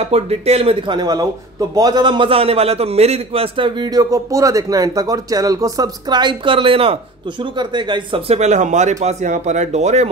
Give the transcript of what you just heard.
आपको डिटेल में दिखाने वाला हूं, तो बहुत ज्यादा मजा आने वाला है। तो मेरी रिक्वेस्ट है वीडियो को पूरा देखना एंड तक और चैनल को सब्सक्राइब कर लेना। तो शुरू करते हैं गाइस। सबसे पहले हमारे पास यहाँ पर है।